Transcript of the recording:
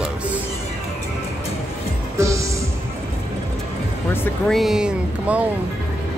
Close. Where's the green? Come on.